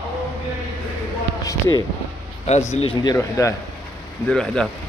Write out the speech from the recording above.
شتي ها الزليج نديرو حداه، نديرو حداه.